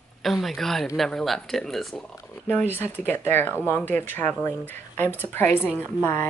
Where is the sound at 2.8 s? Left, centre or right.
Left.